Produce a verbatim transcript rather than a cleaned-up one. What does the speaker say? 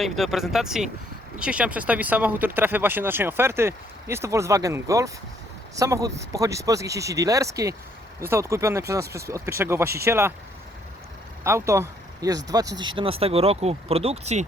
Do prezentacji. Dzisiaj chciałem przedstawić samochód, który trafia właśnie do naszej oferty. Jest to Volkswagen Golf. Samochód pochodzi z polskiej sieci dealerskiej. Został odkupiony przez nas przez, od pierwszego właściciela. Auto jest z dwa tysiące siedemnastego roku produkcji.